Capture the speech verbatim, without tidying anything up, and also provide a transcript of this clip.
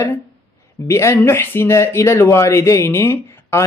Bi en nuhsine ilel valideyni.